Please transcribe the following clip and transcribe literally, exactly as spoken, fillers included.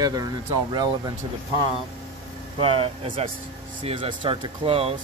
And it's all relevant to the pump. But as I see, as I start to close,